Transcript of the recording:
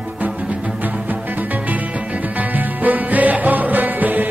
كنت حر.